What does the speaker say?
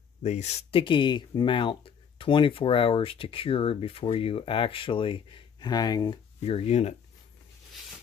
the sticky mount 24 hours to cure before you actually hang your unit.